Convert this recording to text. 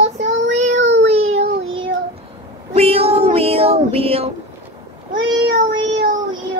So wheel, wheel, wheel. Wheel, wheel, wheel. Wheel, wheel, wheel.